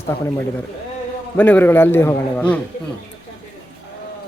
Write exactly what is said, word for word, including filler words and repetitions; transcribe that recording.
ಸ್ಥಾಪನೆ ಮಾಡಿದ್ದಾರೆ. ಬನ್ನಿ ಗುರುಗಳೇ, ಅಲ್ಲಿ ಹೋಗೋಣ ಇವಾಗ.